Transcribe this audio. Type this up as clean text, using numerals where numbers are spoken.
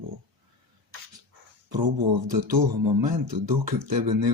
Пробував до того моменту, доки в тебе не.